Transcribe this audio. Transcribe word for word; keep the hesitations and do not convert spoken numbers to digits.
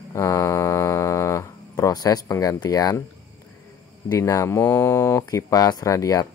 eh, proses penggantian dinamo kipas radiator.